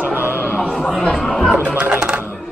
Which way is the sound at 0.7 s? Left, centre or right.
Centre.